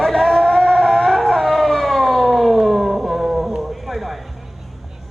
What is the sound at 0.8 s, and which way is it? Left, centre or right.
Shofar, centre.